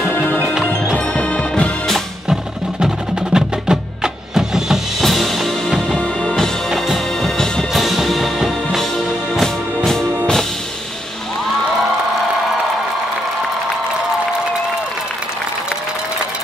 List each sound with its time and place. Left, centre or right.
0.1 s music: left
0.9 s music: left
3.3 s music: centre
5.0 s music: centre
6.7 s bagpipes: centre
7.7 s music: centre